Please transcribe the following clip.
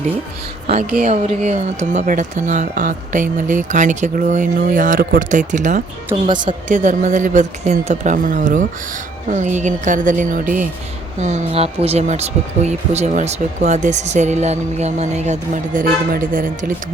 ಹಾಗೆ ಅವರಿಗೆ ತುಂಬ ಬಡತನ. ಆ ಟೈಮಲ್ಲಿ ಕಾಣಿಕೆಗಳು ಏನು ಯಾರು ಕೊಡ್ತಾಯಿದ್ದಿಲ್ಲ. ತುಂಬ ಸತ್ಯ ಧರ್ಮದಲ್ಲಿ ಬದುಕಿದಂಥ ಬ್ರಾಹ್ಮಣ ಅವರು. ಈಗಿನ ಕಾಲದಲ್ಲಿ ನೋಡಿ, ಆ ಪೂಜೆ ಮಾಡಿಸ್ಬೇಕು, ಈ ಪೂಜೆ ಮಾಡಿಸ್ಬೇಕು, ಆ ದೇಶ ಸರಿಯಿಲ್ಲ ನಿಮಗೆ, ಆ ಮನೆಗೆ ಅದು ಮಾಡಿದ್ದಾರೆ, ಇದು ಮಾಡಿದ್ದಾರೆ ಅಂತೇಳಿ.